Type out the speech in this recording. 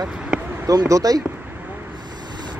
तुम दोता ही।